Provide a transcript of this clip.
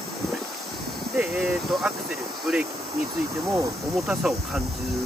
思います。で、アクセル、ブレーキについても重たさを感じる。